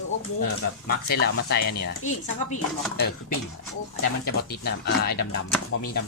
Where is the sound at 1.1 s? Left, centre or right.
Left.